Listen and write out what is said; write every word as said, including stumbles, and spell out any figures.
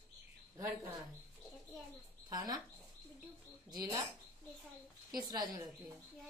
घर कहाँ है? थाना? जिला? किस राज्य में रहती है?